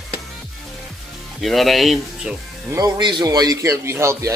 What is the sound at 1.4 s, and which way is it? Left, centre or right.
Speech, centre.